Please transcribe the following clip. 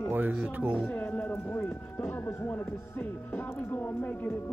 Or is it too? Let 'em breathe. The others wanted to see how we gonna make it if.